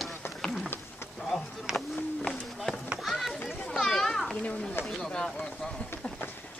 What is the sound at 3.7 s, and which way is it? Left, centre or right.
Children playing, centre.